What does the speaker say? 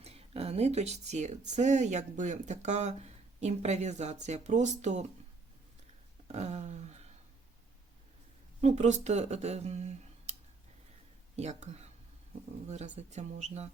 Ниточці. Це якби така імпровізація. Просто, ну, просто, як виразитися можна.